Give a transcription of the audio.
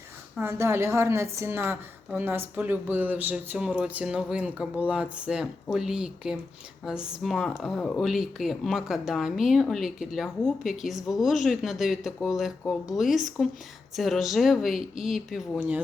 Далі гарна ціна у нас, полюбили вже в цьому році, новинка була, це олійки макадамії, олійки для губ, які зволожують, надають такого легкого блиску. Це рожевий і півонія.